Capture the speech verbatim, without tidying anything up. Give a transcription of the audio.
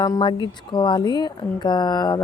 మగ్గించుకోవాలి. ఇంకా.